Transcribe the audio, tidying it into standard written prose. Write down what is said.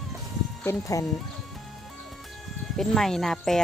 เป็นแผ่น เป็นไม้หน้าแป